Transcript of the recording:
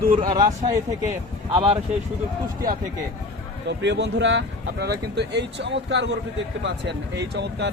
দূর রাজশাহী থেকে, আবার সেই সুদূর কুষ্টিয়া থেকে। তো প্রিয় বন্ধুরা, আপনারা কিন্তু এই চমৎকার গরুটি দেখতে পাচ্ছেন। এই চমৎকার।